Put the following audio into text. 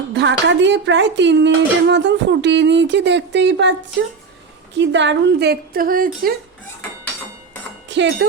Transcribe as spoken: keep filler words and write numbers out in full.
ঢাকা দিয়ে প্রায় তিন মিনিটের মতন ফুটিয়ে নিয়েছি। দেখতেই পাচ্ছ কি দারুণ দেখতে হয়েছে, খেতেও।